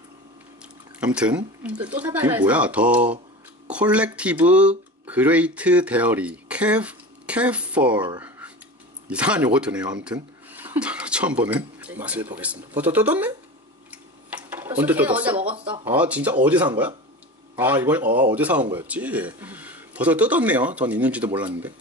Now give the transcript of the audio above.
아무튼 또 사달라. 이게 뭐야? The Collective Great Dairy Kefir. 이상한 요거트네요. 아무튼 처음 보는 맛을 보겠습니다. 벌써 뜯었네? 언제 뜯었어? 어제 먹었어. 아, 진짜 어제 산 거야? 아, 이번 어제 사온 거였지? 벌써 뜯었네요. 전 있는지도 몰랐는데.